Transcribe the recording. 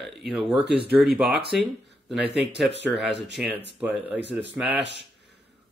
You know, work his dirty boxing, then I think Tipster has a chance. But like I said, if Smash